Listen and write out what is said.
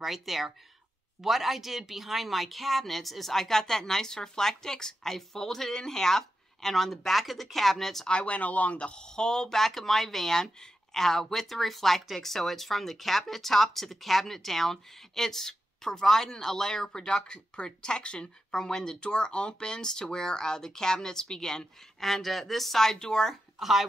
Right there. What I did behind my cabinets is I got that nice Reflectix. I folded it in half, and on the back of the cabinets, I went along the whole back of my van with the Reflectix. So it's from the cabinet top to the cabinet down. It's providing a layer of protection from when the door opens to where the cabinets begin. And this side door, I